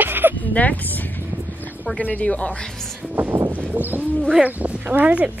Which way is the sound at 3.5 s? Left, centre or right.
Right.